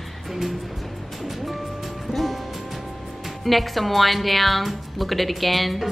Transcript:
Neck some wine down, look at it again.